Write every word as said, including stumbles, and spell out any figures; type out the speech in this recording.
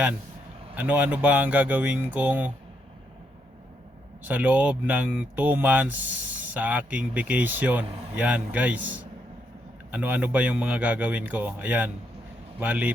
Yan. Ano-ano ba ang gagawin ko sa loob ng two months sa aking vacation? Yan guys. Ano-ano ba yung mga gagawin ko? Ayan. Bali,